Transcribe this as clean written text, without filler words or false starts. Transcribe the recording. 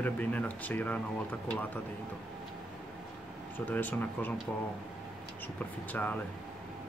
Bene la cera una volta colata dentro, cioè deve essere una cosa un po' superficiale.